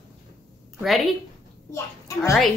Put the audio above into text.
Ready? Yeah. All right.